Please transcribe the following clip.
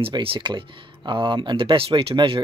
Basically. And the best way to measure